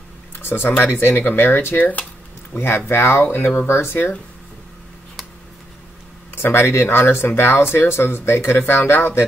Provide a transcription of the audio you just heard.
So somebody's ending a marriage here. We have vow in the reverse here. Somebody didn't honor some vows here, so they could have found out that